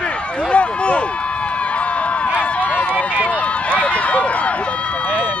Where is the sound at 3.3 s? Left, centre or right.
Left.